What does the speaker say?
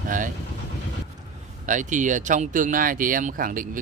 Đấy. Đấy thì trong tương lai thì em khẳng định với.